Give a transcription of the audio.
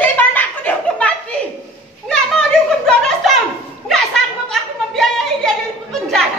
Anakku dihukum mati. Nggak mau dihukum 12 tahun. Nggak sanggup aku membiayai dia di penjara.